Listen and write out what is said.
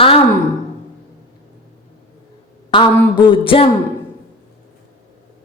അം. അംബുജം.